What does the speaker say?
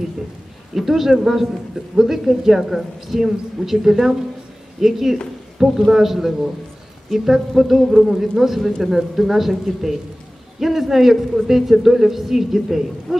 І дуже велика дяка всім учителям, які поблажливо і так по-доброму відносилися до наших дітей. Я не знаю, як складеться доля всіх дітей.